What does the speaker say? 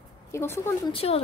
이거 수건 좀 치워줘.